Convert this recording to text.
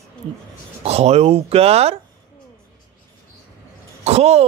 খয়ৌকার খো।